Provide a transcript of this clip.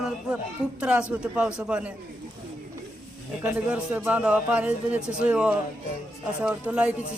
खूप त्रास होतो पावसा पाण्यात. एखादं घर बांधावा, पाण्या बिण्याची सोय व्हावं असं वाटतं, लाईटीची.